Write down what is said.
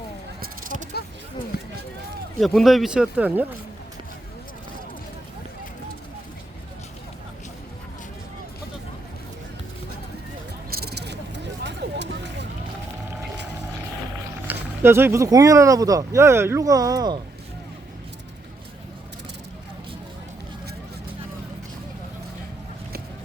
가볼까? 야, 본다이 비치 갔다 왔냐? 야, 저기 무슨 공연 하나 보다. 야, 야, 일로 가.